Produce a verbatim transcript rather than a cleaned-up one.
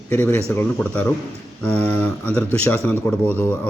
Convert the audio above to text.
ಬೇರೆ ಬೇರೆ ಹೆಸರುಗಳನ್ನು ಕೊಡ್ತಾರೆ. ಅಂದ್ರೆ ದುಶಾಸನ ಅಂತ ಕೊಡ್ಬೋದು.